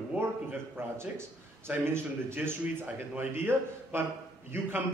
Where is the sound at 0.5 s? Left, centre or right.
Right.